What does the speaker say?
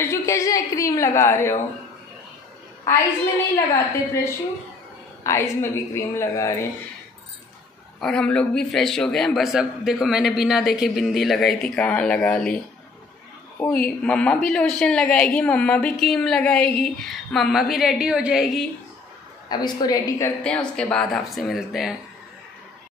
प्रेशु कैसे क्रीम लगा रहे हो? आईज में नहीं लगाते प्रेशु, आईज में भी क्रीम लगा रहे हैं। और हम लोग भी फ्रेश हो गए हैं। बस अब देखो मैंने बिना देखे बिंदी लगाई थी, कहाँ लगा ली। ओए मम्मा भी लोशन लगाएगी, मम्मा भी क्रीम लगाएगी, मम्मा भी रेडी हो जाएगी। अब इसको रेडी करते हैं, उसके बाद आपसे मिलते हैं।